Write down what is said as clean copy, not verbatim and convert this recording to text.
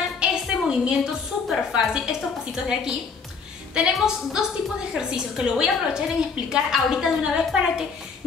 Este movimiento súper fácil, estos pasitos de aquí. Tenemos dos tipos de ejercicios que lo voy a aprovechar en explicar ahorita de una vez para que